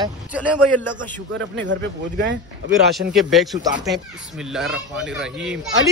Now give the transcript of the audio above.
चले भाई, अल्लाह का शुक्र अपने घर पे पहुंच गए। अभी राशन के बैग्स उतारते हैं। बिस्मिल्लाहिर्रहमानिर्रहीम। अली।